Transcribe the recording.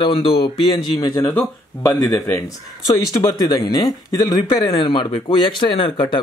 ಒಂದು PNG image ಅನ್ನೋದು ಬಂದಿದೆ ಫ್ರೆಂಡ್ಸ್. ಸೊ ಇಷ್ಟು ಬರ್ತಿದ್ದಂಗೆ ಇದ್ರಲ್ಲಿ ರಿಪೇರ್ ಏನಾದ್ರು ಮಾಡಬೇಕು, ಎಕ್ಸ್ಟ್ರಾ ಏನಾದ್ರು ಕಟ್.